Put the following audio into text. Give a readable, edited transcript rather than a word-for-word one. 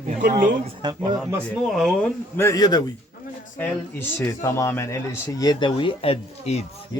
كله Güzel falan diye. مصنوع هون يدوي. El işi, tamamen el işi, yedevi ed id.